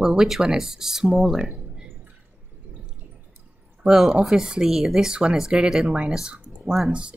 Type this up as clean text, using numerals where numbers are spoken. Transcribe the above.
Well, which one is smaller? Well, obviously this one is greater than minus 1.